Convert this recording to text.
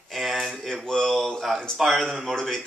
And it will inspire them and motivate